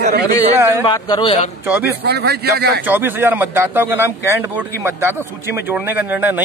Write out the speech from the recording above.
अरे एक बात करो यार। जब तक 24,000 मतदाताओं का नाम कैंट बोर्ड की मतदाता सूची में जोड़ने का निर्णय नहीं।